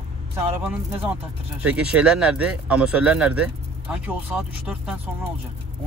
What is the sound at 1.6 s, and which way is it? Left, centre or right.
Speech, centre.